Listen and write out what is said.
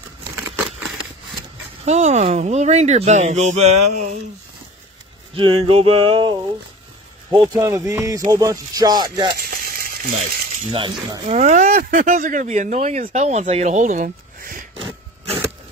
Oh, little reindeer bells. Jingle bells. Jingle bells. Whole ton of these, whole bunch of shotgun. Nice, nice, nice. Those are going to be annoying as hell once I get a hold of them.